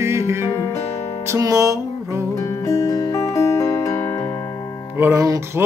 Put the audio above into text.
Here tomorrow, but I'm